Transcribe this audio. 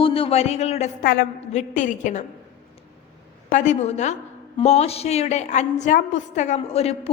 3 വരികളുടെ സ്ഥലം വിട്ടിരിക്കണം. 13. മോശയുടെ അഞ്ചാം പുസ്തകം ഒരു